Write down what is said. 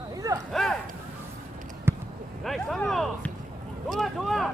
나이스 상우. 좋아 좋아.